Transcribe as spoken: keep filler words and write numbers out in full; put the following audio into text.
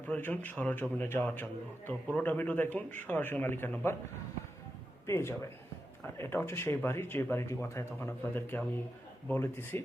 প্রয়োজন সরজমিনে যাওয়ার জন্য। তো পুরোটা ভিডিও দেখুন, সরাসরি মালিকের নাম্বার পেয়ে যাবেন। আর এটা হচ্ছে সেই বাড়ি, যে বাড়িটির কথায় তখন আপনাদেরকে আমি বলে দিছি।